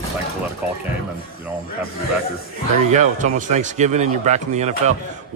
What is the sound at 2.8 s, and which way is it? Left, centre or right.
A man's voice, right.